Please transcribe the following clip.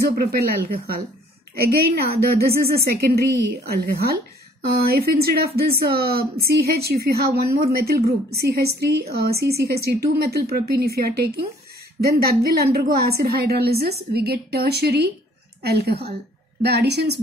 Isopropyl alcohol. Again, this is a secondary alcohol. If instead of this CH, if you have one more methyl group, CH3, CCH3, 2-methylpropene, if you are taking, then that will undergo acid hydrolysis. We get tertiary alcohol. The additions